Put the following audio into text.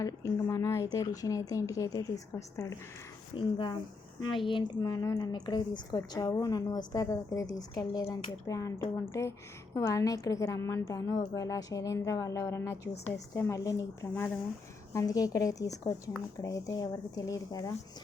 ఇంక మనో అయితే రిషిని అయితే ఇంటికి అయితే తీసుకొస్తాడు. ఇంకా ఏంటి మనో నన్ను ఎక్కడికి తీసుకొచ్చావు, నన్ను వస్తారా దగ్గరికి తీసుకెళ్ళలేదని చెప్పి అంటూ ఉంటే వాళ్ళనే ఇక్కడికి రమ్మంటాను, ఒకవేళ శైలేంద్ర వాళ్ళు ఎవరన్నా చూసేస్తే మళ్ళీ నీకు ప్రమాదము, అందుకే ఇక్కడికి తీసుకొచ్చాను, ఇక్కడైతే ఎవరికి తెలియదు కదా.